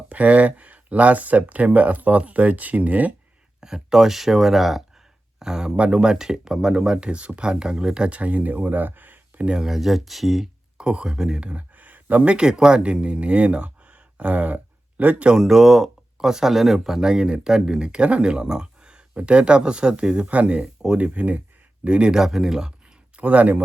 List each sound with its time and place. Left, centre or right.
0.1 s speech: right
3.6 s speech: centre; by 9.5 s right
9.5 s speech: centre
10.8 s speech: centre
15.3 s speech: centre
22.2 s speech: centre
23.1 s speech: right